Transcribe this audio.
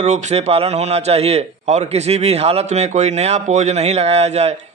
रूप से पालन होना चाहिए और किसी भी हालत में कोई नया पोज नहीं लगाया जाए।